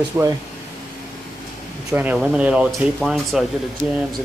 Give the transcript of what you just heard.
This way. I'm trying to eliminate all the tape lines, so I did a jambs and